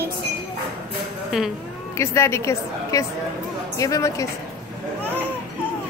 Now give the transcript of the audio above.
Kiss daddy, kiss, kiss. Give him a kiss.